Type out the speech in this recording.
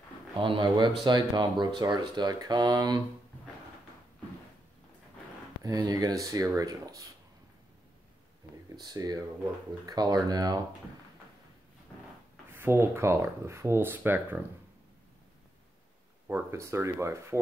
On my website, tombrooksartist.com, and you're going to see originals. And you can see I work with color now. Full color, the full spectrum. Work that's 30 by 40.